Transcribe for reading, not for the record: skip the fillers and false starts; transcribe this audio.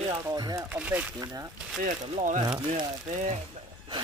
Đó.